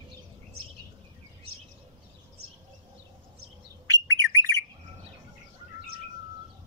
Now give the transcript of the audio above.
(no speech)